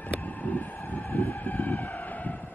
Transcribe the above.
(no speech)